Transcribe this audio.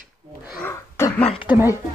Den märkte mig.